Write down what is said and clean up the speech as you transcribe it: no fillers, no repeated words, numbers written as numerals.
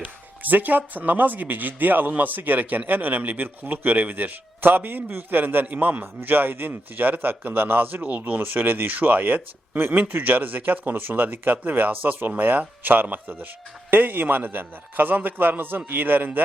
Zekat, namaz gibi ciddiye alınması gereken en önemli bir kulluk görevidir. Tabi'in büyüklerinden İmam Mücahid'in ticaret hakkında nazil olduğunu söylediği şu ayet, mümin tüccarı zekat konusunda dikkatli ve hassas olmaya çağırmaktadır. Ey iman edenler! Kazandıklarınızın iyilerinden